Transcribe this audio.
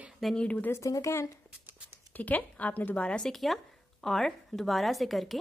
Then you do this thing again, ठीक है, आपने दोबारा से किया और दोबारा से करके।